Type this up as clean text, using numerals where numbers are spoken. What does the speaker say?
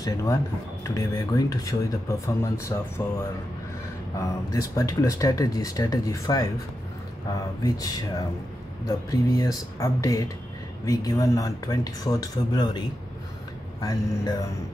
Tradeone. Today we are going to show you the performance of our this particular strategy, strategy 5, which the previous update we given on 24th February, and